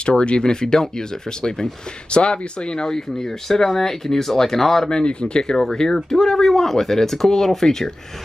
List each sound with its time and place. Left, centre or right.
0.0 s speech: left; by 4.8 s centre
4.8 s speech: left